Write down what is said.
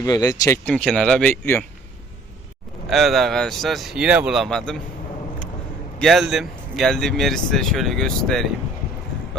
Böyle çektim kenara, bekliyorum. Evet arkadaşlar, yine bulamadım. Geldim. Geldiğim yeri size şöyle göstereyim.